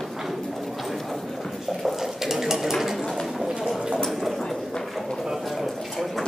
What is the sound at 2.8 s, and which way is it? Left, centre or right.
Bird, centre.